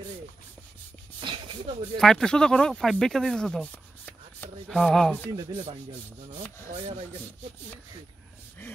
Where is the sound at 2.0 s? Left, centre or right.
Centre.